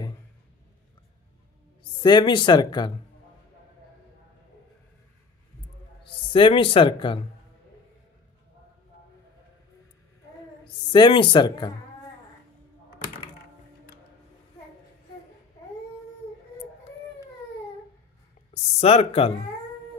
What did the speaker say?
Semi circle, semi circle, semi circle, circle.